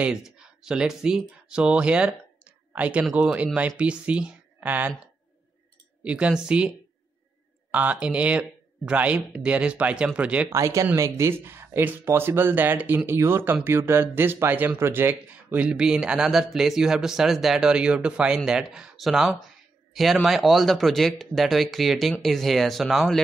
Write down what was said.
So let's see. So here I can go in my PC and you can see in a drive there is PyCharm project. I can make this. It's possible that in your computer this PyCharm project will be in another place. You have to search that or you have to find that. So now here my all the project that I creating is here. So now